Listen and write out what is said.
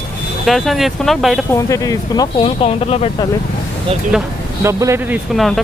దర్శనం చేసుకున్నాక బయట ఫోన్స్ అయితే తీసుకున్నాం. ఫోన్ కౌంటర్లో పెట్టాలి. డబ్బులు అయితే తీసుకున్నా అంట.